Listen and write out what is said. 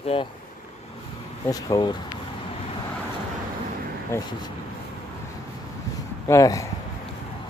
Yeah, it's cold. This is.